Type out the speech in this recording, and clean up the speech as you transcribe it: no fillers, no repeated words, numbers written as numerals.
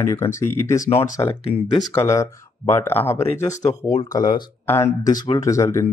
And you can see it is not selecting this color but averages the whole colors, and this will result in